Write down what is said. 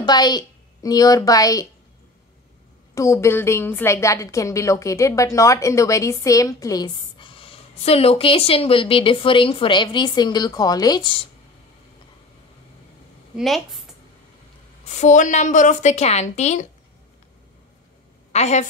Nearby two buildings like that it can be located, but not in the very same place. So location will be differing for every single college. Next, phone number of the canteen. I have